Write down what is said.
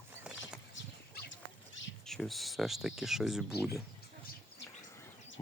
Чи все ж таки щось буде.